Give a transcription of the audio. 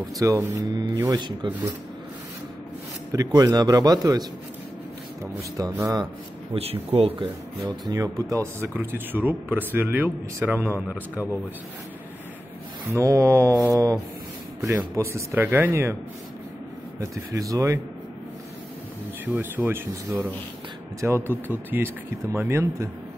В целом не очень как бы прикольно обрабатывать, потому что она очень колкая. Я вот в нее пытался закрутить шуруп, просверлил, и все равно она раскололась. Но, блин, после строгания этой фрезой получилось очень здорово. Хотя вот тут есть какие-то моменты.